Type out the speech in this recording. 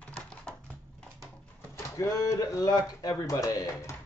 Good luck, everybody.